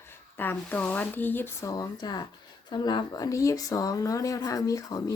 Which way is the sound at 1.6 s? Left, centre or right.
Left.